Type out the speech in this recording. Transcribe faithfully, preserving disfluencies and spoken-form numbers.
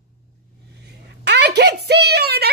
I can see you and